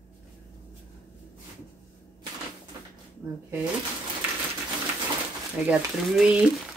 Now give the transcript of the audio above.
Okay. I got three.